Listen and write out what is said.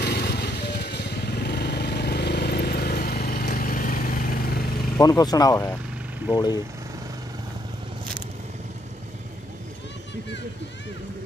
कौन को सुनाओ है बोली?